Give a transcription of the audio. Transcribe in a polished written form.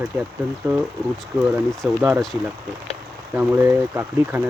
अत्यंत रुचकर आणि चवदार अशी लागते. त्यामुळे काकडी खाण्या.